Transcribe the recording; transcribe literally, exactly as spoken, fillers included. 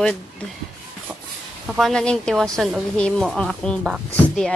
Ako na ning tiwason og himo ang akong box di.